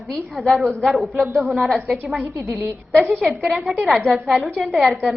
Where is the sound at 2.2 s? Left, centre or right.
Right.